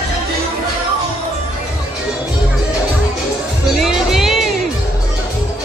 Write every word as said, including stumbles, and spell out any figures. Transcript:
Sunil ji.